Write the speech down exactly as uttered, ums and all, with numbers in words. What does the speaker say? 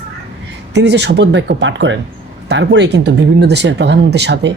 তিনি যে শপথ বাক্য পাঠ করেন, তারপরে কিন্তু বিভিন্ন দেশের প্রধানমন্ত্রীর সাথে।